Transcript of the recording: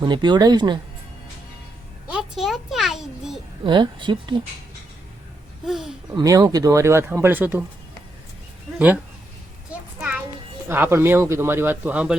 મને પીવડાવીશ ને? હે શિફ્ટી? મેં શું કીધું? મારી વાત સાંભળશો તું? હે? હા, પણ મેં શું કીધું? મારી વાત તું સાંભળ.